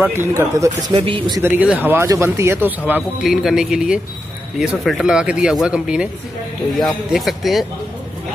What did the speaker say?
Clean करते हैं। तो इसमें भी उसी तरीके से हवा जो बनती है तो उस हवा को क्लीन करने के लिए ये इसमें फिल्टर लगा के दिया हुआ है कंपनी ने। तो ये आप देख सकते हैं।